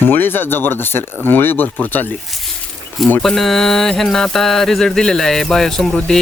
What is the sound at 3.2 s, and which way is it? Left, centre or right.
Mantra, centre.